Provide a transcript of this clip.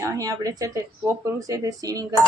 અહીં આપણે છે તે કોપરું છે તે સીણી.